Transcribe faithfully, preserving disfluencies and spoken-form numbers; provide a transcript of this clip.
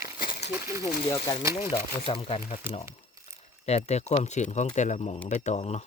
เฮ็ดมันหุ่มเดียวกันมันยังดอกผสมกันครับพี่น้อง แต่แต่ความชื้นของแต่ละหม่องใบตองเนาะ